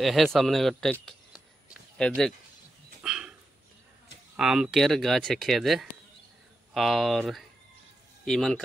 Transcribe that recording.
यह सामने गोटे एदे आम केर गाछ खेदे और इमन।